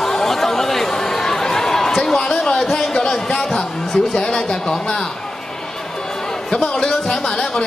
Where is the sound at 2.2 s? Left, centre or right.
Centre.